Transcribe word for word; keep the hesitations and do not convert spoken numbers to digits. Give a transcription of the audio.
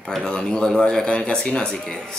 Para los domingos del Valle acá en el casino, así que.